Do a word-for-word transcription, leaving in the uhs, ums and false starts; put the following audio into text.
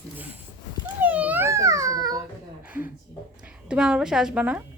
তুমি আমার বাসায় আসবা না?